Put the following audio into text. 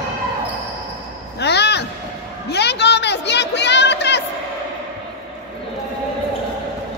Ah, bien, Gómez, bien, cuidado atrás.